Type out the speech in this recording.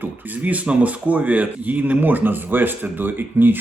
Тут. Звісно, Московія, її не можна звести до етнічної.